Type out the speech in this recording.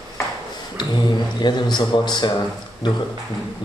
I jednym z owoce Ducha.